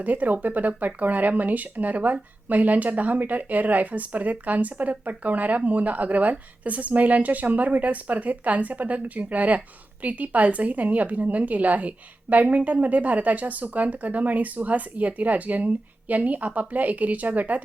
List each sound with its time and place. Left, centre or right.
0.0 s a woman's voice: right